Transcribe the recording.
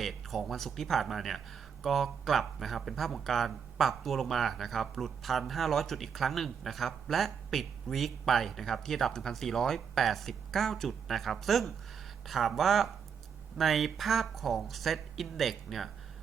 ของวันศุกร์ที่ผ่านมาเนี่ยก็กลับนะครับเป็นภาพของการปรับตัวลงมานะครับหลุด 1,500 จุดอีกครั้งหนึ่งนะครับและปิด week ไปนะครับที่ระดับ 1,489 จุดนะครับซึ่ง ถามว่า ในภาพของ Set Index เนี่ย